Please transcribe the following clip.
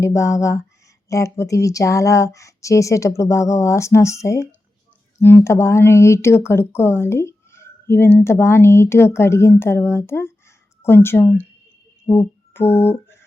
బాగా, లేకపోతే ఇవి చాలా చేసేటప్పుడు బాగా వాసన వస్తాయి. ఇంత బాగా నీట్గా కడుక్కోవాలి. ఇవి ఎంత బాగా నీట్గా కడిగిన తర్వాత కొంచెం ఉప్పు.